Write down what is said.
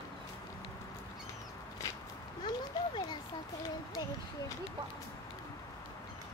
Mamma, dove è la statua del pesce? Di qua.